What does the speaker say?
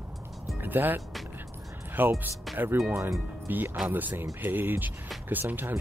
That helps everyone be on the same page, because sometimes